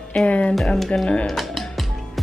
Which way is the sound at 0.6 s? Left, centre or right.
Centre.